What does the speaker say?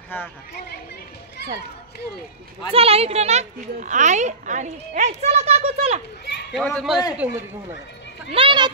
चला चला इकडं ना आई आणि ए चला काकू चला. नाही नाही.